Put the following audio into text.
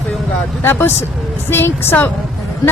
Tapos, think sa.